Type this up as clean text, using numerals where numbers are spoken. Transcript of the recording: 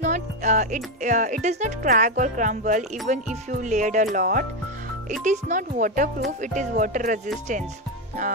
It does not crack or crumble even if you layered a lot. It is not waterproof, it is water resistance.